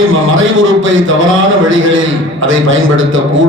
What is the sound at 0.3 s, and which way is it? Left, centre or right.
A man's voice, right.